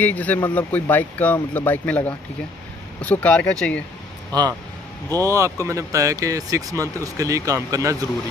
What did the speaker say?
ये जैसे मतलब कोई बाइक का, मतलब बाइक में लगा, ठीक है, उसको कार का चाहिए। हाँ, वो आपको मैंने बताया कि 6 मंथ उसके लिए काम करना ज़रूरी।